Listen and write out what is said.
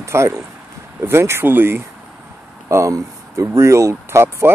Title. Eventually, the real top five.